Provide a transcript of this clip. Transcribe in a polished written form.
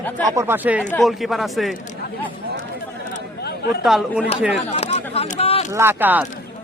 অপর পাশে গোলকিপার আছে উত্তাল 19-এর লাকাত।